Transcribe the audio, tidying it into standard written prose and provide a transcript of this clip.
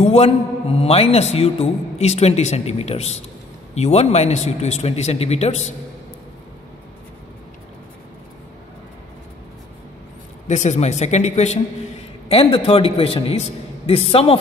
U1 minus U2 is 20 centimeters. U1 minus U2 is 20 centimeters. This is my second equation. And the third equation is the sum of